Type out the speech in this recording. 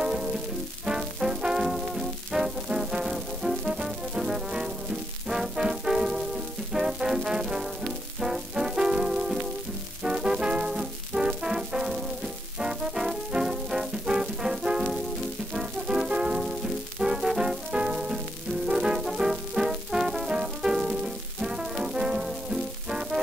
(no speech)